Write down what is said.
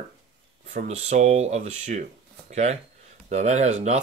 From the sole of the shoe. Okay? Now that has nothing.